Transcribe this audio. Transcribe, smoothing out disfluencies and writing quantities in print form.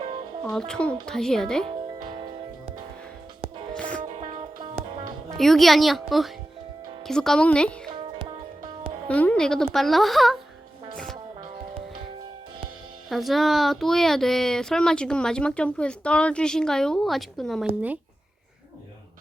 아, 처음 다시 해야 돼? 여기 아니야. 어, 계속 까먹네. 응, 내가 더 빨라. 가자, 또 해야 돼. 설마 지금 마지막 점프에서 떨어지신가요? 아직도 남아있네.